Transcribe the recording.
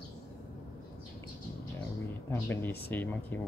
ELV ตั้งเป็น DC มา Q.